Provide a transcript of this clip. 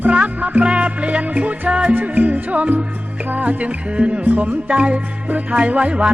รักมาแปรเปลี่ยนผู้เชยชื่นชมข้าจึงคืนขมใจหรือไทยไว้วัน